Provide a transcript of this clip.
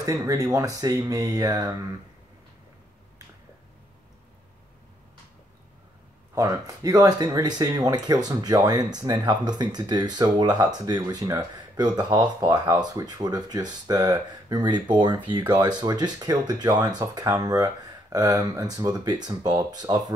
Didn't really want to see me, hold on. You guys didn't really see me want to kill some giants and then have nothing to do, so all I had to do was, you know, build the Hearthfire house, which would have just been really boring for you guys. So I just killed the giants off camera and some other bits and bobs. I've